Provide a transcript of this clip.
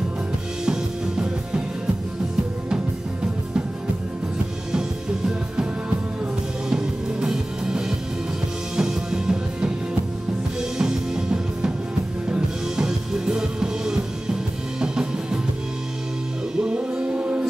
I was.